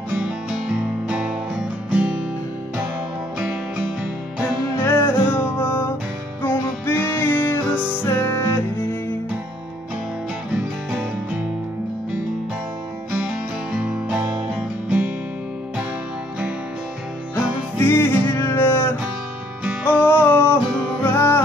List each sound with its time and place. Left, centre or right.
0.1 s music: centre
3.3 s music: centre
4.8 s music: left
7.7 s music: centre
8.0 s music: left
13.2 s music: centre
17.7 s music: left
19.6 s music: right
20.1 s music: left